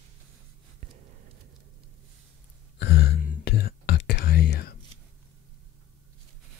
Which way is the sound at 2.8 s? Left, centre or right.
Left.